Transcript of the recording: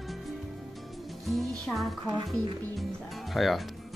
Geisha Coffee Beans 啊。係啊。